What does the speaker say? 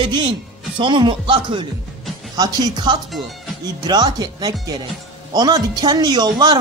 Dediğin sonu mutlak ölüm. Hakikat bu. İdrak etmek gerek. Ona dikenli yollar.